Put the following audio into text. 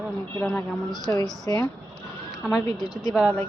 অনেকগুলা নাগামরিচ হয়েছে। আমার ভিডিও যদি ভালো লাগে।